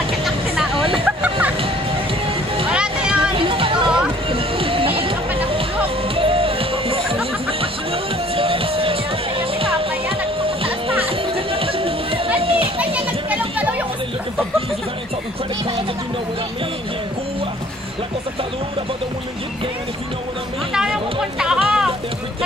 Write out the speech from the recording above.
Tinaol. Wala na yun. Ito ko. Hindi ka pa nahulog. Kaya si Papa yan, nagpakataas-taas. Hindi, kanya naggalaw-galaw yung Ang tayo pupunta ako.